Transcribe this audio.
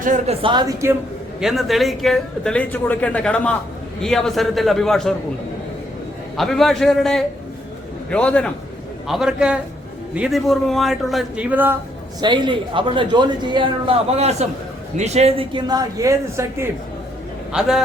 അഭിഭാഷകർക്ക് സാധിക്കും എന്ന് തെളിയിച്ചു കൊടുക്കേണ്ട കടമ ഈ അവസരത്തിൽ അഭിഭാഷകർക്കുണ്ട്. അഭിഭാഷകരുടെ രോദനം, അവർക്ക് നീതിപൂർവമായിട്ടുള്ള ജീവിത ശൈലി, അവരുടെ ജോലി ചെയ്യാനുള്ള അവകാശം നിഷേധിക്കുന്ന ഏത് ശക്തിയും അത്.